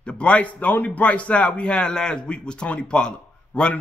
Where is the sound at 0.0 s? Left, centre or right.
Left.